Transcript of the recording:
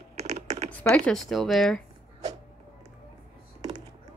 Spikes are still there.